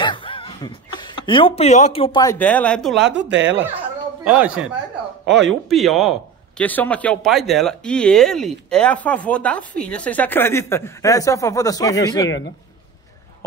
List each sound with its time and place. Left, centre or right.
0.0 s speech: centre
3.1 s speech: right
4.2 s speech: centre